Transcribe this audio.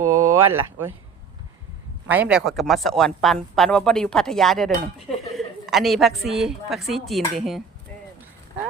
ล่ะโอ้ย มายามใดข่อยก็มาสะอ่อนปานว่าบ่ได้อยู่พัทยาเด้อเดี๋ยวนี้ อันนี้ผักซีผักซีจีนติฮึ